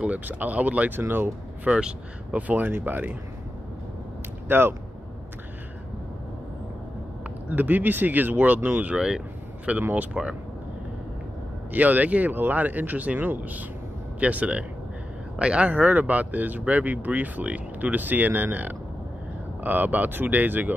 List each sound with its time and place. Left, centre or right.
0.0 s speech: right
1.7 s speech: centre; by 3.2 s right
4.5 s speech: right
7.4 s speech: right
8.9 s speech: centre
9.7 s speech: right
10.2 s speech: centre
11.7 s speech: right